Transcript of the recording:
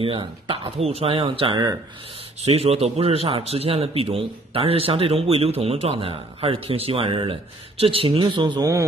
元，大头传扬战人。虽说都不是啥值钱的币种，但是像这种未流通的状态，还是挺喜欢人的。这轻轻松松。